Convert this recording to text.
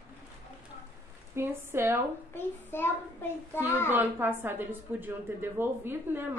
Pincel. Pincel pra pintar. Que o do ano passado eles podiam ter devolvido, né?